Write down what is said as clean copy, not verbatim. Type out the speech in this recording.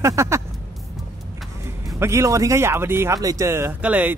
เมื่อกี้ลงมาทิ้งขยะพอดีครับเลยเจอก็เลย